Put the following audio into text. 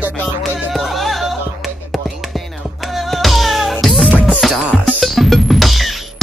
This is like the stars.